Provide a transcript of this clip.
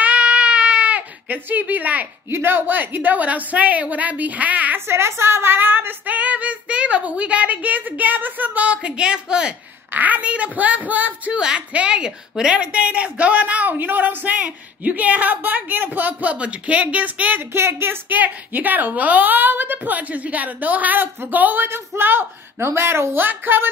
Cause she be like, you know what? You know what I'm saying when I be high. I said, that's all right. I understand, Miss Diva, but we got to get together some more. Cause guess what? I need a puff puff too, I tell you. With everything that's going on, you know what I'm saying? You can't help but get a puff puff, but you can't get scared. You can't get scared. You got to roll with the punches. You got to know how to go with the flow, no matter what coming.